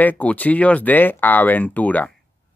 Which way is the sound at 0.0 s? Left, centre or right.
Left.